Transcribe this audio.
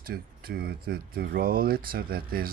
To roll it so that there's